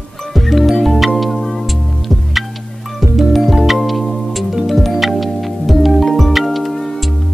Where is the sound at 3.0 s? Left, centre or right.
Centre.